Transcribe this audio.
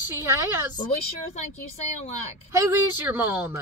She has. Well, we sure think you sound like... Who is your mama?